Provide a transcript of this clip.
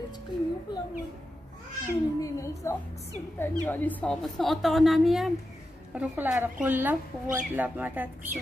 Chiqib yo'qlab meni uzoq qilsin, tan joning sog' bo'lsin. Ota onamni ham ruhlari qo'llab quvvatlab madad qilsin.